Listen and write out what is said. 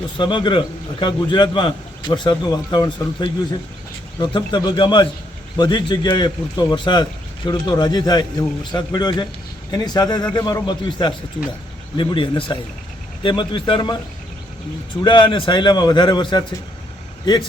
તો સમગ્ર આખા ગુજરાતમાં વરસાદનું વાતાવરણ શરૂ થઈ ગયું છે. પ્રથમ તબક્કામાં જ બધી જ જગ્યાએ પૂરતો વરસાદ, ખેડૂતો રાજી થાય એવો વરસાદ પડ્યો છે. એની સાથે સાથે મારો મત વિસ્તાર છે ચુડા, લીંબડી અને સાયલા. એ મત વિસ્તારમાં ચુડા અને સાયલામાં વધારે વરસાદ છે. એક